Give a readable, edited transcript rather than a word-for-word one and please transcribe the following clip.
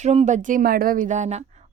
Mushroom ಬಜ್ಜಿ ಮಾಡುವ ವಿಧಾನ.